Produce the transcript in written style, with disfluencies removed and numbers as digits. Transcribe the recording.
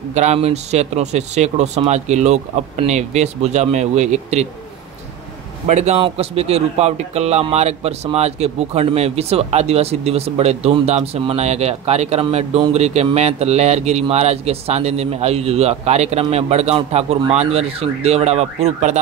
ग्रामीण क्षेत्रों से सैकड़ों समाज के लोग अपने वेशभूषा में हुए एकत्रित। बड़गांव कस्बे के रूपावटी कल्ला मार्ग पर समाज के भूखंड में विश्व आदिवासी दिवस बड़े धूमधाम से मनाया गया। कार्यक्रम में डोंगरी के महंत लहरगिरी महाराज के सानिध्य में आयोजित हुआ। कार्यक्रम में बड़गांव ठाकुर मानवेंद्र सिंह देवड़ा व पूर्व प्रधान।